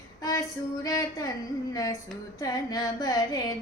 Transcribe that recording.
ಅಸುರ ತನ್ನ ಸುತನ ಬರೆದು.